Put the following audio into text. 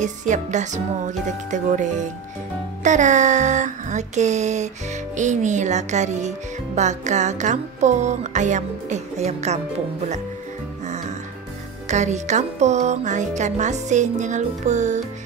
Siap dah semua kita goreng. Tada! Okey, inilah kari bakar kampung, ayam kampung pula. Kari kampung, ikan masin jangan lupa.